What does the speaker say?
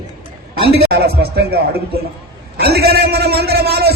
అందుకే చాలా స్పష్టంగా అడుగుతున్నా. అందుకనే మనం అందరం.